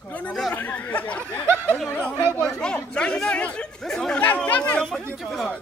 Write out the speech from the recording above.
No. Now you're not injured? Listen,